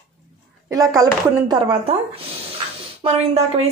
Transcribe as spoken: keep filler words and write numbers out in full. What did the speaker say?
ఇలా కలుపుకున్న తర్వాత మనం ఇందాక వేసి